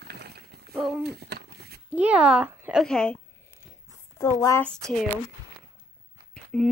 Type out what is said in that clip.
Yeah, okay. The last two.